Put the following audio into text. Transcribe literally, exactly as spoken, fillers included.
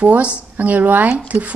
Fourth, on your right to.